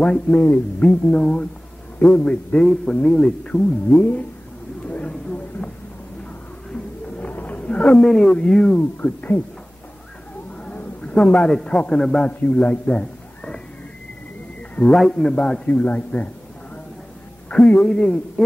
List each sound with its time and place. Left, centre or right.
0.0 s a man's voice: left
3.9 s a man's voice: left
4.8 s a sound: left
6.7 s a sound: centre
7.3 s speech: left
9.0 s a man's voice: left
10.6 s a sound: centre
12.0 s a man's voice: centre
12.3 s a man's voice: left
14.9 s a man's voice: centre
15.7 s a man's voice: left
17.6 s a man's voice: centre